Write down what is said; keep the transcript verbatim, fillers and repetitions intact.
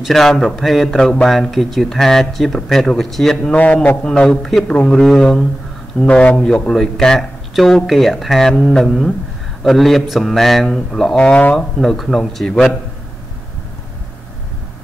ច្រើនប្រភេទត្រូវបានគេជឿថាជាប្រភេទរុក្ខជាតិនាំមកនូវភាពរុងរឿង នាំយកលុយកាក់ចូលគេហដ្ឋាន និងលាភសំណាងល្អនៅក្នុងជីវិត។